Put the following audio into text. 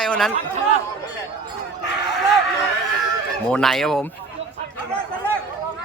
คนนั้น โมไนครับผม